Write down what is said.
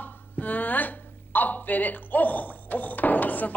Ha, aferin. Oh oh.